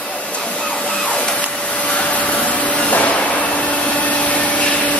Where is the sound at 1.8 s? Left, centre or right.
Left.